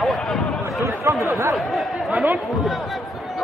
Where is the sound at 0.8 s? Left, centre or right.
Right.